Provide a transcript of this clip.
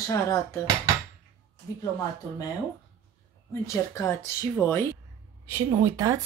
Așa arată diplomatul meu. Încercați și voi și nu uitați.